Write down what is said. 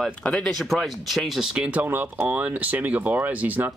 I think they should probably change the skin tone up on Sammy Guevara, as he's not